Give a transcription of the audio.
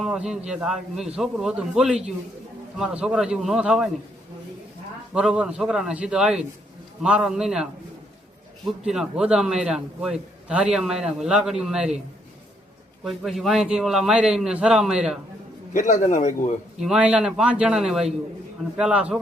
Scene છે તો આ મેં છોકરું હતું ને બોલી ગયું, તમારા છોકરા જેવું ન થવાય ને, બરોબર ને? છોકરાને સીધો આવીને મારો ને મહિના ગુપ્તીના ગોદા માર્યા ને કોઈ ધારિયા માર્યા, કોઈ લાકડી મારી, કોઈ પછી વાંહીથી ઓલા માર્યા, એમને સરા માર્યા. કેટલા જણા વાગ્યું હોય? એ વાહિલાને 5 જણાને વાગ્યું અને પેલા છોકરા.